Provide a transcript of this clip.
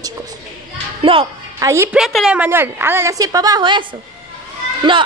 Chicos. No, ahí apriétale, Manuel. Hágale así para abajo eso. No,